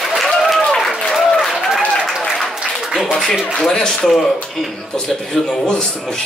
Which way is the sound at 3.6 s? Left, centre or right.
Centre.